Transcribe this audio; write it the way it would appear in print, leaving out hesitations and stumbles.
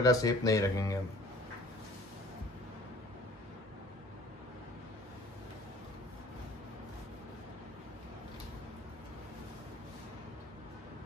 का शेप नहीं रखेंगे हम।